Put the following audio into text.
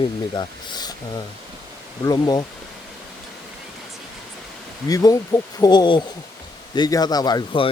입니다. 물론 뭐 위봉폭포 얘기하다 말고.